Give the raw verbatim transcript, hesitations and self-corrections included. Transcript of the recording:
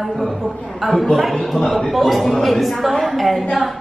I would, I would like to propose to install an.